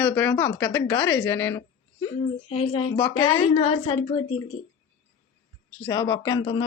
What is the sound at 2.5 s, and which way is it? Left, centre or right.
Speech, left.